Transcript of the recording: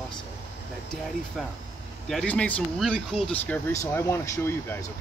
Fossil that Daddy found. Daddy's made some really cool discoveries, so I want to show you guys, okay?